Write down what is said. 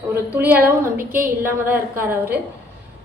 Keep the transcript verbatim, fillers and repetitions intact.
ஒரு துளி அளவும் நம்பிக்கையே இல்லாமல் தான் இருக்கார் அவர்.